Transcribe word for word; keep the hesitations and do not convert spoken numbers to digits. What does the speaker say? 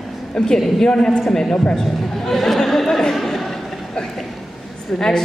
I'm kidding. You don't have to come in. No pressure. Okay. Actually,